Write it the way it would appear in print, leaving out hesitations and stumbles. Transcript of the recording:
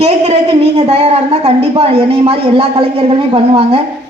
கேட்கறதுக்கு நீங்க தயாரா இருந்தா கண்டிப்பா என்னை மாதிரி எல்லா கலைஞர்களுமே பண்ணுவாங்க.